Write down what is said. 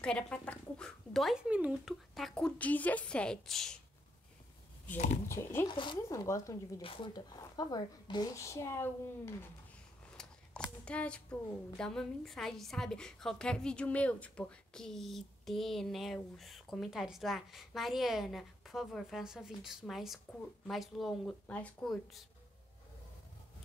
Era pra tá com 2 minutos, tá com 17. Gente, se vocês não gostam de vídeo curto, por favor, deixa um... Tenta, tipo, dar uma mensagem, sabe? Qualquer vídeo meu, tipo, que dê, né, os comentários lá. Mariana, por favor, faça vídeos mais longos, mais curtos.